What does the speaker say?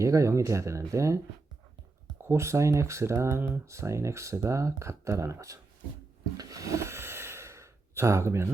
얘가 0이 돼야 되는데 코사인 x랑 사인 x가 같다라는 거죠. 자, 그러면.